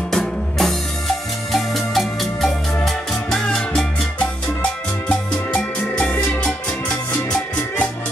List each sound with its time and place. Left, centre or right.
0.1 s music: centre
5.5 s music: left